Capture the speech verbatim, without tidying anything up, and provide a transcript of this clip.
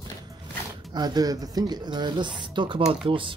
Uh, the, the thing, uh, let's talk about those.